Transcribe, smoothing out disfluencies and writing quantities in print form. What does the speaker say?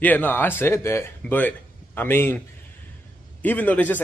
Yeah, no, I said that, but I mean, even though they just